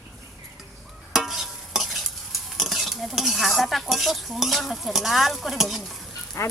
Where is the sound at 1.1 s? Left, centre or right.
Centre.